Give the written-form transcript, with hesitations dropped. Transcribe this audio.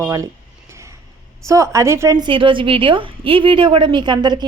So అది friends ఈరోజు video. ఈ వీడియో కూడా మీకు అందరికీ